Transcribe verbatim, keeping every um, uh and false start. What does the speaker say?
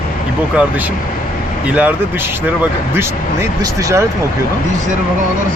İbo kardeşim ileride dış işlere bak, dış ne, dış ticaret mi okuyordun? Dışişleri Bakanı.